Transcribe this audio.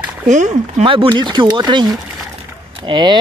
Um mais bonito que o outro, hein? É.